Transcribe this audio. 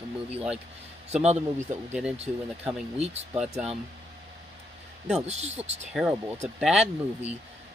Movie like some other movies that we'll get into in the coming weeks, but no, this just looks terrible. It's a bad movie.